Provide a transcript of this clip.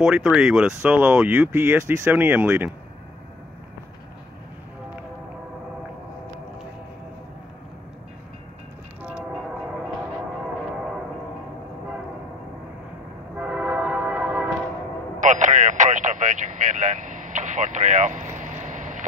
43 with a solo UP SD70M leading. 43 approach diverging Midland, 243 out.